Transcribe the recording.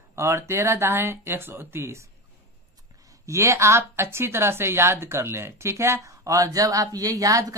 और 13 दाहें 130। ये आप अच्छी तरह से याद कर लें, ठीक है। और जब आप ये याद